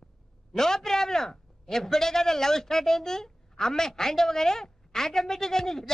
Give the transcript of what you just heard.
No problem. ఎప్పుడే కదా love start అయింది, అమ్మాయి హ్యాండ్ ఇవ్వగానే ఆటోమేటిక్గా నీకు.